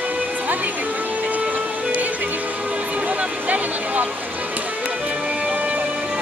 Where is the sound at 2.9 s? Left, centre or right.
Right.